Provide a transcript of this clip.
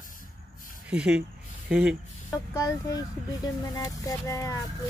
तो कल से इस वीडियो में मेहनत कर रहे हैं, आप लोग।